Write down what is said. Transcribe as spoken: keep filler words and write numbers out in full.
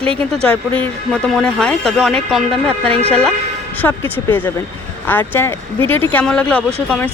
কিন্তু জয়পুরীর মতো মনে হয়, তবে অনেক কম দামে আপনারা ইনশাল্লাহ সব কিছু পেয়ে যাবেন। আর ভিডিওটি কেমন লাগলো অবশ্যই কমেন্টস।